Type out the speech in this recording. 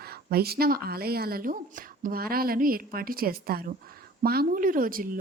వైష్ణవ ఆలయాలలో ద్వారాలను ఏర్పాటు చేస్తారు. మామూలు రోజుల్లో.